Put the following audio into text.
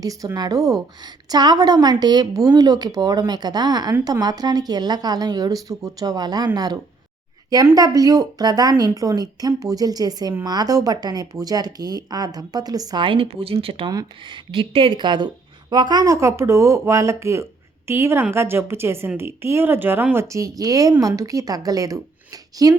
నిందిస్తున్నాడు. చావడం అంటే భూమిలోకి పోవడమే కదా, అంత మాత్రానికి ఎల్లకాలం ఏడుస్తూ కూర్చోవాలా అన్నారు. ఎండబ్ల్యూ ప్రధాన్ ఇంట్లో నిత్యం పూజలు చేసే మాధవ్ భట్ అనే పూజారికి ఆ దంపతులు సాయిని పూజించటం గిట్టేది కాదు. ఒకానొకప్పుడు వాళ్ళకి తీవ్రంగా జబ్బు చేసింది. తీవ్ర జ్వరం వచ్చి ఏ మందుకి తగ్గలేదు. హిందూ